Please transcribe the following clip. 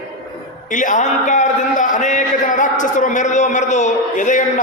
ಇಲ್ಲಿ ಅಹಂಕಾರದಿಂದ ಅನೇಕ ಜನ ರಾಕ್ಷಸರು ಮೆರೆದು ಮೆರೆದು ಎದೆಯನ್ನ.